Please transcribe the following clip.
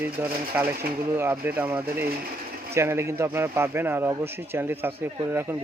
এই ধরনের কালেকশনগুলো আপডেট আমাদের এই চ্যানেলে কিন্তু আপনারা পাবেন। আর অবশ্যই চ্যানেলটি সাবস্ক্রাইব করে রাখুন।